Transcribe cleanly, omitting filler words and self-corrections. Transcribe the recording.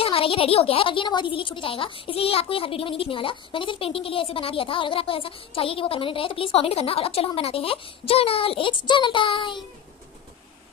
हमारा ये रेडी हो गया है और ये ना बहुत इजीली छूट जाएगा, इसलिए आपको ये हर वीडियो में नहीं दिखने वाला। मैंने सिर्फ पेंटिंग के लिए ऐसे बना दिया था और अगर आपको ऐसा चाहिए कि वो परमानेंट रहे तो प्लीज कमेंट करना। और अब चलो हम बनाते हैं journal. It's journal time.